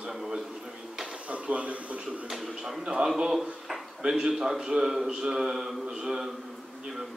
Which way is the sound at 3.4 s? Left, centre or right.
Centre.